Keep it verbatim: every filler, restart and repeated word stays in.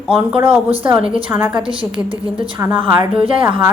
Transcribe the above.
On করা অবস্থায় অনেকে ছানা কাটে, সেক্ষেত্রে কিন্তু ছানা হার্ড হয়ে যায়, আর হার্ড।